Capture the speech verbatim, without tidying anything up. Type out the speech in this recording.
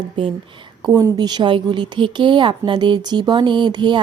রাখবেন কোন বিষয়গুলি থেকে আপনাদের জীবনে ধেয়া।